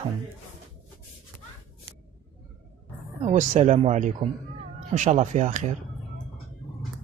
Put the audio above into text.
والسلام عليكم، إن شاء الله فيها خير.